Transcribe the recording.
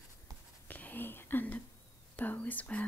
Okay, and a bow as well.